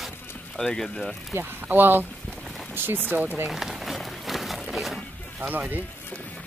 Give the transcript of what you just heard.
Are they good to? Yeah, well, she's still getting video. Ano, ID?